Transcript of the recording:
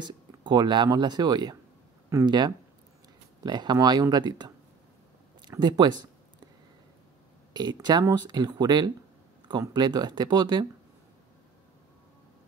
Colamos la cebolla, ¿ya? La dejamos ahí un ratito. Después, echamos el jurel completo a este pote.